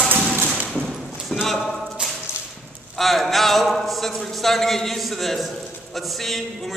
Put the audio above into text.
Listen up. All right, now, since we're starting to get used to this, let's see when we're